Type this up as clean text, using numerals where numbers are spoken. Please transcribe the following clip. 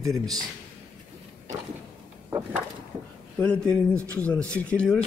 Derimiz. Böyle derinin tuzlarını sirkeliyoruz.